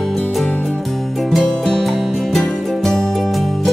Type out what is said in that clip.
(no speech)